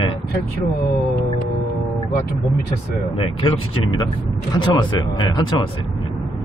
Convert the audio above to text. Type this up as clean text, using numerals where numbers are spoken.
8km가 좀 못 미쳤어요. 네, 계속 직진입니다. 한참 왔어요. 네, 한참 왔어요. 네.